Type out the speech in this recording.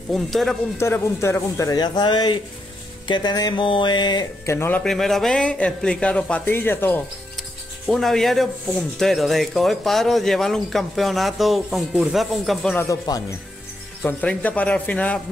Puntera, puntera, puntera, puntera. Ya sabéis que tenemos, que no es la primera vez, explicaros patilla, todo. Un aviario puntero, de coger paro, llevarlo a un campeonato, concursar para un campeonato de España. Con 30 para al final.